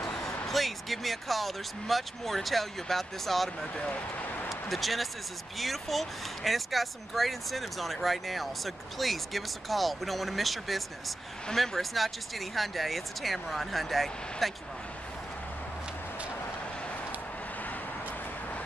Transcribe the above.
Please give me a call. There's much more to tell you about this automobile. The Genesis is beautiful and it's got some great incentives on it right now. So please give us a call. We don't want to miss your business. Remember, it's not just any Hyundai, it's a Tameron Hyundai. Thank you, Ron.